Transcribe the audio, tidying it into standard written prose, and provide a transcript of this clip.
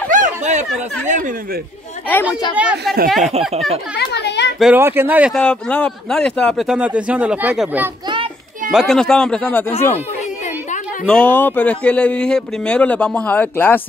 Vaya, pero así es, miren, ve. Ey, mucha perder. Pero va que nadie estaba prestando atención de los peques, ve. Va que no estaban prestando atención. No, pero es que le dije, primero les vamos a dar clase.